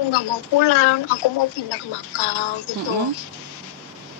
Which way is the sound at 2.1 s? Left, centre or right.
Left.